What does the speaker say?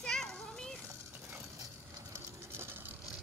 Out, homies.